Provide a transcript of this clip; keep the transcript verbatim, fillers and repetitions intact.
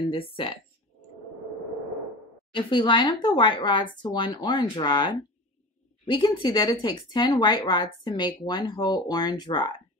In this set. If we line up the white rods to one orange rod, we can see that it takes ten white rods to make one whole orange rod.